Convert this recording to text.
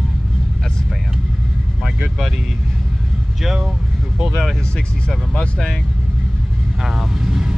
That's the fan. My good buddy Joe, who pulled out of his 67 Mustang.